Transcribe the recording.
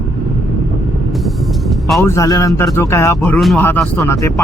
पाऊस झाल्यानंतर जो काय हा भरून वाहत असतो ना, ते.